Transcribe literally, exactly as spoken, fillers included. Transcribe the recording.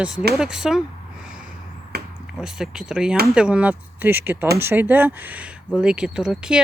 З люрексом. Ось такі троянди, вона трішки тонша йде, великі туроки.